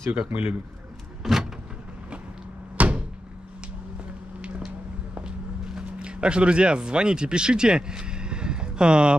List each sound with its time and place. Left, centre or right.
0.3 s speech: right
1.2 s vehicle: centre
2.8 s a sound: right
4.4 s vehicle: right
5.9 s speech: right